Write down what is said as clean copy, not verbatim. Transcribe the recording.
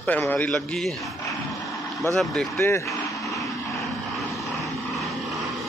हमारी लग गई है, बस अब देखते हैं।